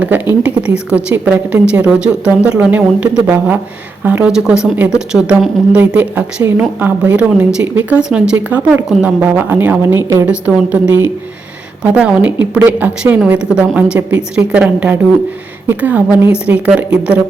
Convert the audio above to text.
ఇంటికి తీసుకొచ్చి ప్రకటించే రోజు తొందరలోనే ఉంటుంది బావా. ఆ రోజు కోసం ఎదురు చూద్దాం. ముందైతే అక్షయ్ను ఆ భైరవ్ నుంచి, వికాస్ నుంచి కాపాడుకుందాం బావా అని అవని ఏడుస్తూ ఉంటుంది. పద అవని, ఇప్పుడే అక్షయ్ను వెతుకుదాం అని చెప్పి శ్రీకర్ అంటాడు. ఇక అవని శ్రీకర్ ఇద్దరు.